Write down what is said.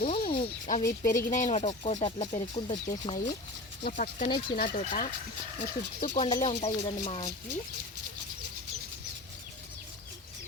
అవి పెరిగినాయి అనమాట, ఒక్కోటి అట్లా పెరుగుకుంటూ వచ్చేసినాయి. ఇంకా పక్కనే చిన్న తోట, చుట్టూ కొండలే ఉంటాయి చూడండి మాకి.